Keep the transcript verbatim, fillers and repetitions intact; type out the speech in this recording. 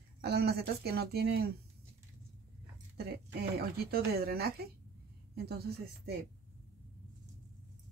A las macetas que no tienen eh, hoyito de drenaje. Entonces, este,